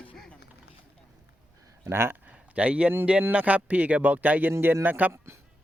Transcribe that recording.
นะฮะใจเย็นๆนะครับ พี่แกบอกใจเย็นๆนะครับ